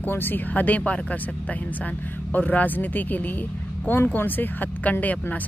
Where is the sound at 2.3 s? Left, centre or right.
Left.